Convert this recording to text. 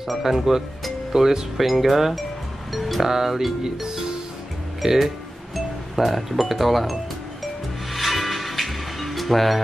Misalkan gue tulis Vengga Kaligis. Oke. Nah, coba kita ulang. Nah,